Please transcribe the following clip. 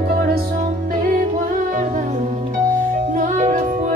Corazón me guarda, no habrá.